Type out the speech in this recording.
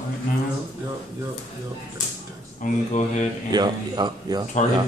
Right now. Yep. I'm going to go ahead and target.